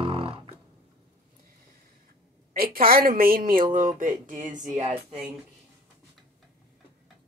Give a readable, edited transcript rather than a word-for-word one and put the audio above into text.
It kind of made me a little bit dizzy, I think.